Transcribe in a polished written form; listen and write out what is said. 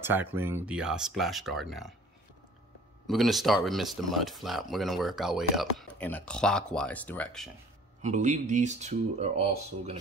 Tackling the splash guard now. We're gonna start with Mr. Mudflap. We're gonna work our way up in a clockwise direction. I believe these two are also gonna